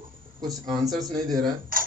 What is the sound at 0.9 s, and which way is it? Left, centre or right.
Speech, centre.